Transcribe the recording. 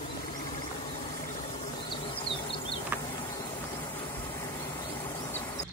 (no speech)